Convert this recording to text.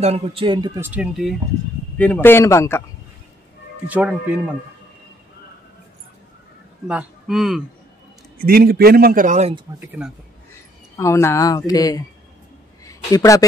దానికి వచ్చే ఏంటి పెస్ట్ ఏంటి? పేనుబంక. ఇది చూడండి పేనుబంక. బా. దీనికి పేనుబంక రాలే ఇంత మట్టికి నాకు. అవునా? ఓకే. ఇప్పుడు ఆ